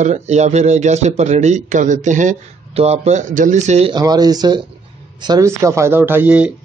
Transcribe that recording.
या फिर gas paper ready कर देते हैं। तो आप जल्दी से हमारे इस सर्विस का फ़ायदा उठाइए।